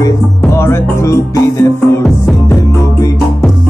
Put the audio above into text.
Or to be the first in the movie.